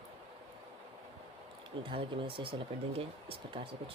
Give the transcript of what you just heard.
धागे की मदद से इसे लपेट देंगे इस प्रकार से कुछ।